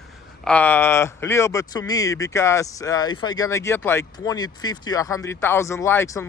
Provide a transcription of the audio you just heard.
A little bit to me, because if I gonna get like 20, 50, 100,000 likes on